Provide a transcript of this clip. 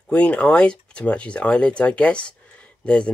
Green eyes to match his eyelids, I guess. There's the